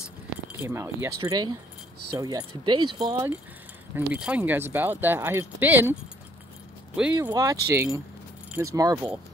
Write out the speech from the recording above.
Came out yesterday. So yeah, today's vlog, I'm going to be talking to you guys about that I have been rewatching Ms. Marvel.